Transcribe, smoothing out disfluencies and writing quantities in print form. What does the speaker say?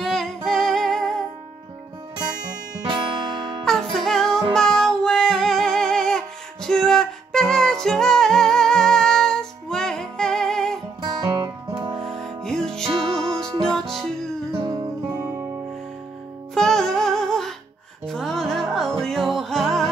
I found my way to a better way. You chose not to follow your heart.